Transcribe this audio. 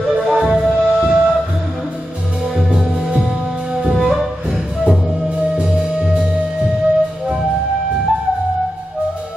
(no speech)